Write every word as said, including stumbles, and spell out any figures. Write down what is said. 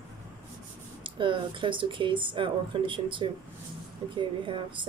Uh, close to case uh, or condition two. Okay, we have.